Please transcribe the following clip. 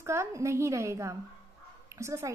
उसका नहीं रहेगा, उसका।